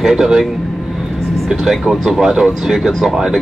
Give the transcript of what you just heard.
Catering, Getränke und so weiter. Uns fehlt jetzt noch eine.